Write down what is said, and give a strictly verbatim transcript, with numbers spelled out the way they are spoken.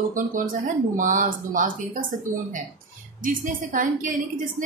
रुकन कौन सा है? नमाज। नमाज दीन का सतून है। जिसने इसे कायम किया, यानी कि जिसने।